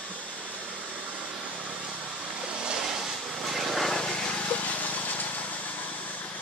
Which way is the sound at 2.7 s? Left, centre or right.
Centre.